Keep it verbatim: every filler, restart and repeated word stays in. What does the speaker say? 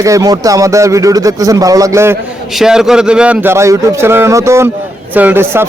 এই মুহূর্তে আমাদের ভিডিওটি দেখতেছেন, ভালো লাগলে শেয়ার করে দেবেন। যারা ইউটিউব চ্যানেলে নতুন, চ্যানেলটি।